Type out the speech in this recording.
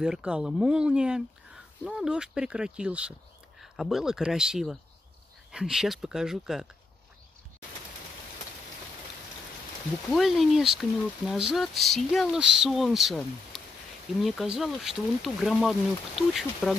Сверкала молния, но дождь прекратился. А было красиво. Сейчас покажу как. Буквально несколько минут назад сияло солнце, и мне казалось, что вон ту громадную тучу.